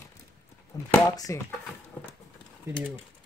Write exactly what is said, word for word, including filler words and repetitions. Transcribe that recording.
Unboxing video.